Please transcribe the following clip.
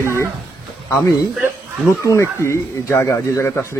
আমি নতুন একটি জায়গা, যে জায়গাতে আসলে।